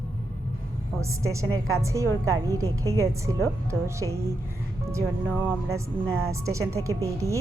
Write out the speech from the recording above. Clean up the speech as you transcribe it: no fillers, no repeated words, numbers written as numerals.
ও স্টেশনের কাছেই ওর গাড়ি রেখে গেছিলো, তো সেই জন্য আমরা স্টেশন থেকে বেরিয়ে।